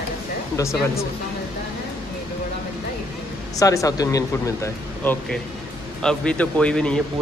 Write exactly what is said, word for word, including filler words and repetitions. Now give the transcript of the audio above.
Dosa palace है, डोसा मिलता है, मेदू वड़ा मिलता है, इडली। सारे south Indian food मिलता है। ओके, अभी तो कोई भी नहीं है।